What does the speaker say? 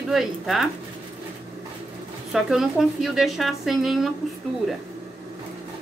Aí, tá? Só que eu não confio deixar sem nenhuma costura.